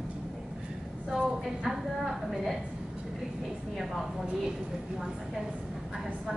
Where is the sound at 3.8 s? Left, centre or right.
Centre.